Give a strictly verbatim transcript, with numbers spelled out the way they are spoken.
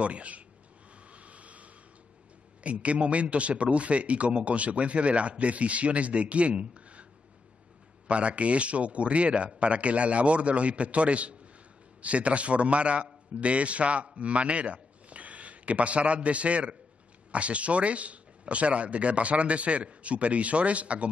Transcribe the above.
¿En qué momento se produce y como consecuencia de las decisiones de quién para que eso ocurriera, para que la labor de los inspectores se transformara de esa manera, que pasaran de ser asesores, o sea, de que pasaran de ser supervisores a